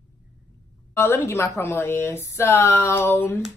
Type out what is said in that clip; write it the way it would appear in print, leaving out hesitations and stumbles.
Oh, let me get my promo in. So,